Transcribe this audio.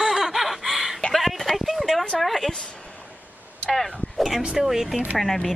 But I think Dewan Sarah is, I don't know. I'm still waiting for Nabila.